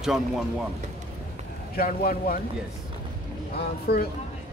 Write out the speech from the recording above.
John 1:1. John 1:1? Yes. First.